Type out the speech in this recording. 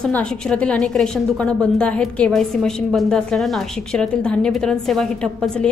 नाशिक शहरातील अनेक रेशन दुकानं बंद आहेत. केवायसी मशीन बंद असल्यानं नाशिक शहरातील धान्य वितरण सेवा ही ठप्प झाली.